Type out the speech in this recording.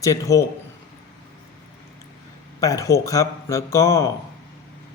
76 86 ครับ แล้วก็